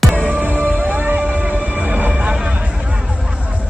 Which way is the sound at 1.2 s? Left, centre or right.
Right.